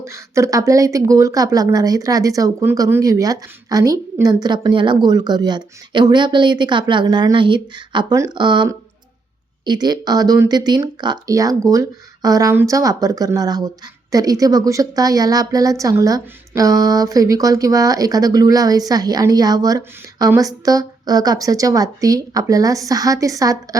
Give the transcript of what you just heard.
तर आपल्याला इथे गोल काप लागणार आहे, तर आधी चौकोन करून घेऊयात आणि नंतर आपण याला गोल करूयात. एवढे आपल्याला इथे काप लागणार नाहीत. आपण इथे 2 ते 3 या गोल राऊंडचा वापर करणार आहोत. तर इथे बघू शकता याला आपल्याला चांगलं फेविकॉल किंवा एखादा ग्लू लावायचा आहे आणि यावर मस्त कापसाच्या वाती आपल्याला 6 ते 7.